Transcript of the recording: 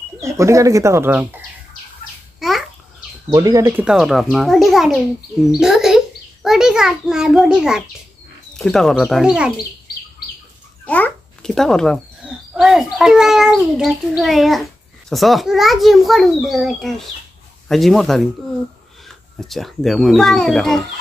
বডিগার্ডে কিতা কররা? হ্যাঁ? বডিগার্ডে কিতা কররা আপনার? বডিগার্ড। বডিগার্ড না, বডিগার্ড। কিতা কররা তাই? বডিগার্ড। হ্যাঁ? কিতা কররা? চাচা? তোরা জিম করুন দে বেটা। আজ জিমর থানি? আচ্ছা, দেখ, মুই জিম কিলা করে।